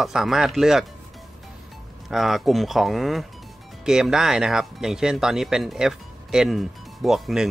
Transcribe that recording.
สามารถเลือก กลุ่มของ เกมได้นะครับ อย่างเช่นตอนนี้เป็น FN บวก